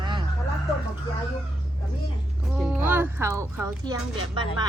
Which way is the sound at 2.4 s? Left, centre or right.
Centre.